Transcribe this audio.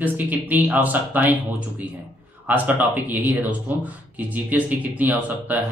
GPS की कितनी आवश्यकताएं हो चुकी हैं। आज का टॉपिक यही है दोस्तों कि जीपीएस की कितनी आवश्यकता।